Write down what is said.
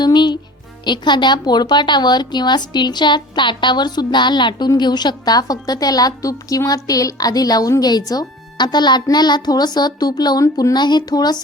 तुम्ही एखाद्या पोळपाटावर किंवा स्टीलच्या ताटावर सुद्धा लाटून घेऊ शकता. फक्त त्याला तूप किंवा तेल आधी लावून घ्यायचं. आता लाटण्याला थोडंसं तूप लावून पुन्हा हे थोडंसं.